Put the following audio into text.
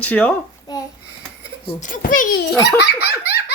치요? 네. 뚝배기.